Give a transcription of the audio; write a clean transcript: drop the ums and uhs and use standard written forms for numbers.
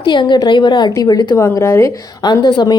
அங்கே டிரைவரை அட்டி வெளுத்து வாங்குறாரு. அந்த சமயம்.